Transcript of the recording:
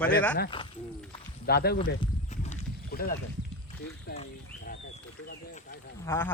बरे ना? जाताय कुठे? कुठे जाताय? हा.